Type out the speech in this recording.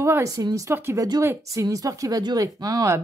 Et c'est une histoire qui va durer. C'est une histoire qui va durer. Hein.